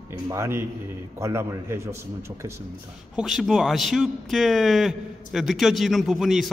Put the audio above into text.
많이 관람을 해줬으면 좋겠습니다. 혹시 뭐 아쉽게 느껴지는 부분이 있어?